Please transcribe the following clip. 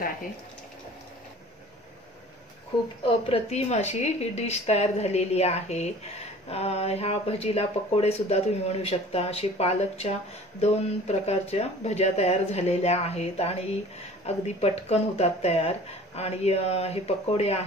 आहे. खूप अप्रतिम अशी ही डिश तयार झालेली आहे. ह्या भजीला पकोडे सुद्धा तुम्ही म्हणू शकता. अशी पालकच्या दोन प्रकारच्या भज्या तयार झालेल्या आहेत आणि अगदी पटकन होतात तयार. आणि हे पकोडे.